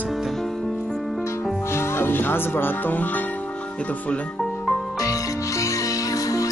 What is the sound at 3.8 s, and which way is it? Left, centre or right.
Speech, left.